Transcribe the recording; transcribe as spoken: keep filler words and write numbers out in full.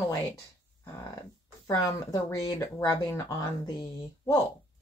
Uh, from the reed rubbing on the wool.